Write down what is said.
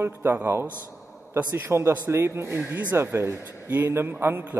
Folgt daraus, dass sie schon das Leben in dieser Welt jenem angleichen.